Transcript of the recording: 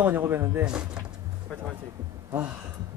동안 영업했는데. 화이팅 화이팅. 아.